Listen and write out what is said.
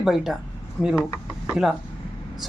బయట మీరు ఇలా.